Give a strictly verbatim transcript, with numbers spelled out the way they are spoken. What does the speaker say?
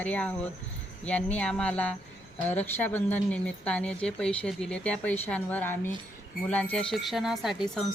आहोत. यांनी आम्हाला अ, रक्षाबंधन निमित्ताने जे पैसे दिले, त्या पैशांवर आम्ही मुलांच्या शिक्षणासाठी संस्था.